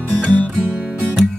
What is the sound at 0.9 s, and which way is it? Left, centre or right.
Music, right.